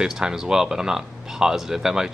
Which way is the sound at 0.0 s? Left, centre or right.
Centre.